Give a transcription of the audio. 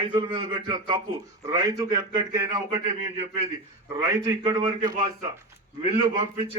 రైతుల మీద పెట్టిన తప్పు. రైతుకు ఎక్కడికైనా ఒకటే మేము చెప్పేది, రైతు ఇక్కడి వరకే బాధ్యత. మిల్లు పంపించి.